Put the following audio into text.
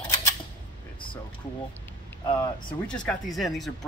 It's so cool. So we just got these in. These are